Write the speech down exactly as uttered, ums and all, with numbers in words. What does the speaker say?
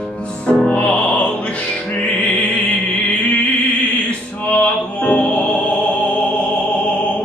Залишися.